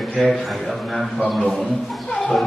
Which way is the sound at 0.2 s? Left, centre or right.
Centre.